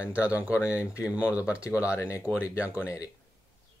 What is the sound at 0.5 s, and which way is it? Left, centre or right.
Speech, left.